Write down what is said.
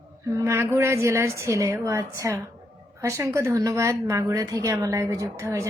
মাগুরা জেলার ছেলে, ও আচ্ছা, অসংখ্য ধন্যবাদ মাগুরা থেকে আমার লাইভে যুক্ত হওয়ার জন্য।